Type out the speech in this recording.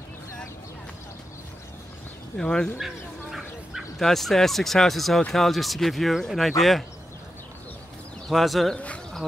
You know, that's the Essex House. It's a hotel, just to give you an idea. Plaza.